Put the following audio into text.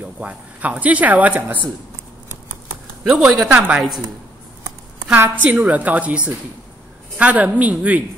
有关。好，接下来我要讲的是，如果一个蛋白质它进入了高基氏体，它的命运。